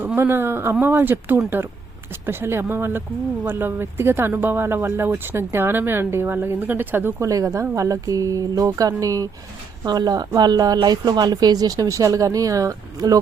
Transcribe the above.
మన అమ్మ వాళ్ళు చెప్తూ ఉంటారు. ఎస్పెషల్లీ అమ్మ వాళ్ళకు వాళ్ళ వ్యక్తిగత అనుభవాల వల్ల వచ్చిన జ్ఞానమే అండి వాళ్ళకి. ఎందుకంటే చదువుకోలే కదా, వాళ్ళకి లోకాన్ని వాళ్ళ వాళ్ళ లైఫ్లో వాళ్ళు ఫేస్ చేసిన విషయాలు కానీ.